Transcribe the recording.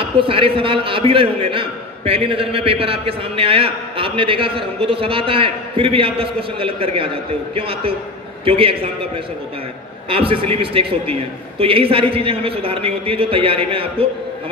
आपको सारे सवाल आ भी रहे होंगे ना, पहली नजर में पेपर आपके सामने आया, आपने देखा सर हमको तो सब आता है, फिर भी आप 10 क्वेश्चन गलत करके आ जाते हो। क्यों आते हो? क्योंकि एग्जाम का प्रेशर होता है, आपसे सिली मिस्टेक्स होती हैं। तो यही सारी चीजें हमें सुधारनी होती हैं जो तैयारी में आपको।